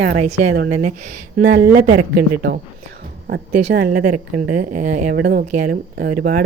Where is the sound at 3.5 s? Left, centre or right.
Right.